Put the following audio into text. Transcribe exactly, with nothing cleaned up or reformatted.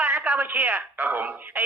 อาการมาเชียร์ ครับผม ไอ